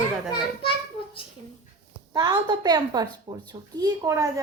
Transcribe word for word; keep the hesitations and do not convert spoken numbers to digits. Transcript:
দাদা ভাই। তাও তো প্যাম্পার্স পরছো, কি করা যায়?